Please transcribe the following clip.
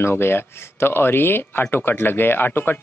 हो गया। तो और ये ऑटो कट लग गया। Auto cut.